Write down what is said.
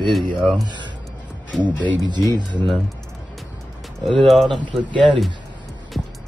Video. Ooh, baby Jesus and them. Look at all them spaghettis.